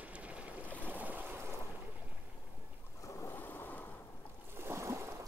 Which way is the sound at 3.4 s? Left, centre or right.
Left.